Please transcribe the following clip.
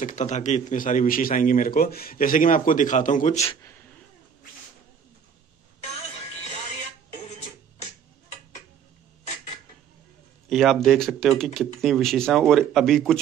सकता था कि इतनी सारी विशेष आएंगी मेरे को। जैसे कि मैं आपको दिखाता हूँ कुछ। ये आप देख सकते हो कि कितनी विशेष हैं और अभी कुछ।